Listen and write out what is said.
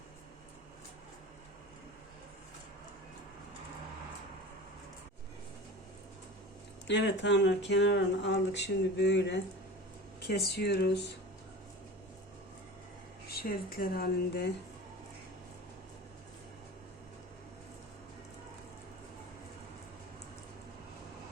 Evet hanımlar, kenarlarını aldık. Şimdi böyle kesiyoruz. Şeritler halinde.